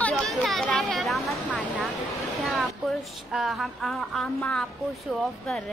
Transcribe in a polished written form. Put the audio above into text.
Upload करा, आप बुरा मत मानना कि हम आपको शो ऑफ कर रहे हैं।